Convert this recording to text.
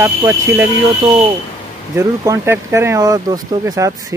आपको अच्छी लगी हो तो ज़रूर कांटेक्ट करें और दोस्तों के साथ।